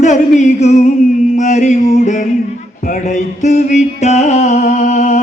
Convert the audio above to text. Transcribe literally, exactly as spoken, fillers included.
மிகும் அறிவுடன் படைத்து விட்டார்.